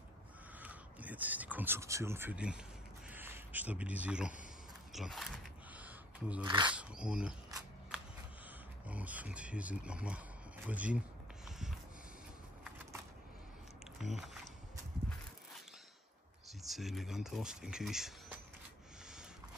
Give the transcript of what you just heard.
Und jetzt ist die Konstruktion für die Stabilisierung dran. So sah das ohne aus. Und hier sind nochmal Auberginen. Ja. Sieht sehr elegant aus, denke ich.